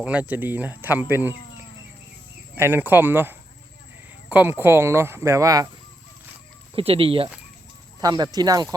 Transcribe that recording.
น่าจะดีนะทำเป็น ไอ้นั่นคอมเนาะ คอมคลองเนาะแบบว่า คือจะดีอะ ทำแบบที่นั่งค